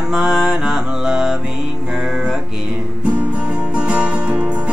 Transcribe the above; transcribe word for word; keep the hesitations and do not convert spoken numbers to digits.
Mind I'm loving her again.